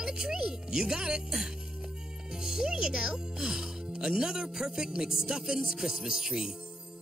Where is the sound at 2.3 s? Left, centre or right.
Centre.